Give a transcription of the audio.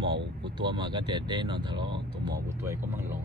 Maum kuv tua mas koj tias deb no ntag los, tus maum kuv tua koj meej los.